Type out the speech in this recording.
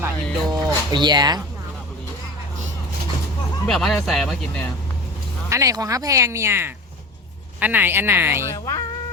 อินโด โอ้ย แบบมาจะใส่มากินเนี่ย อันไหนของฮักแพงเนี่ย อันไหน อันไหน